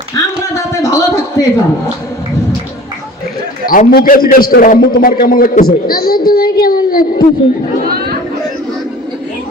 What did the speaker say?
আমরা যাতে ভালো থাকতে পারি। আম্মুকে জিজ্ঞেস করো, আম্মু তোমার কেমন লাগতেছে? আমার তোমার কেমন লাগতেছে?